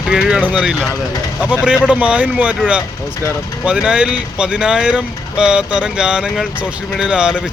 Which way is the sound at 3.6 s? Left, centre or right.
Centre.